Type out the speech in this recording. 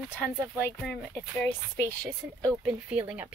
Tons of legroom. It's very spacious and open feeling up